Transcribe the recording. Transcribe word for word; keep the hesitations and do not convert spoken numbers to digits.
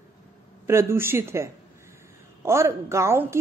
प्रदूषित है और गांव की।